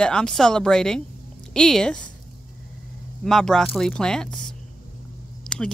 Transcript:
That I'm celebrating is my broccoli plants.